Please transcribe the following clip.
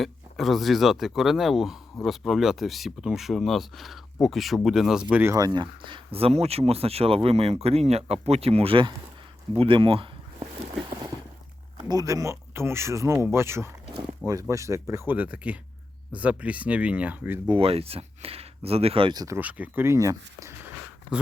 Розрізати кореневу, розправляти всі, тому що у нас поки що буде на зберігання. Замочимо спочатку, вимиємо коріння, а потім уже будемо, тому що знову бачу, ось бачите, як приходить, такі запліснявіння відбувається. Задихаються трошки коріння.